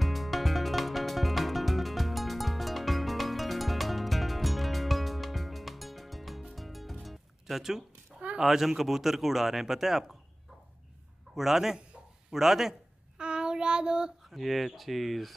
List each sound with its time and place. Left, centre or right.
0.0 s music: centre
8.4 s speech: centre
11.3 s speech: centre
13.2 s child singing: centre
14.3 s speech: centre